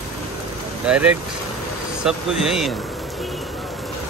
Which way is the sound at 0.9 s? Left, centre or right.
Centre.